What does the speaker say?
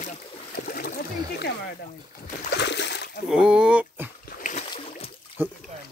I think the camera down. Oh.